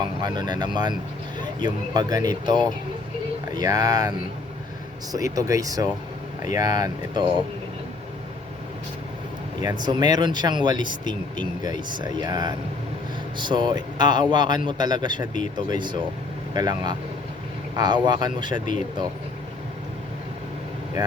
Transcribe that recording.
Ano na naman, yung pagganito. Ayan. So ito guys, oh. Ayan, ito oh. Ayan, so meron siyang walis tingting guys. Ayan. So aawakan mo talaga siya dito guys, oh. Teka lang ah. Aawakan mo siya dito.